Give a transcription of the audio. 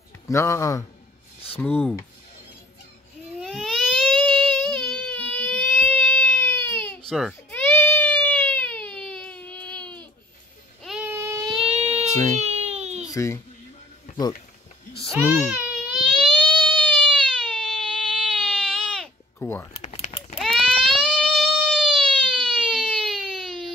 Nuh-uh. Smooth. Sir. See? See? Look. Smooth. Kawhi.